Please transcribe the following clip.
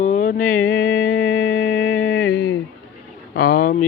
আমি।